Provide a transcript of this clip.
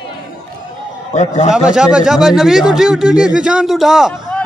شاباش، شاباش، شاباش، نوید اٹھی، اٹھی، اٹھی، ذیشان توں ڈھا۔